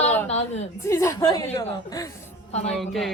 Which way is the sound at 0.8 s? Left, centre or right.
Centre.